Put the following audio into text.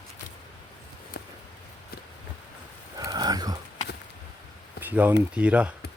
아이고, 비가 온 뒤라.